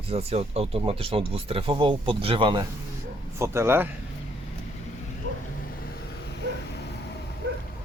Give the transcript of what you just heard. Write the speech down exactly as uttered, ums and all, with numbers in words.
Klimatyzację automatyczną dwustrefową, podgrzewane fotele.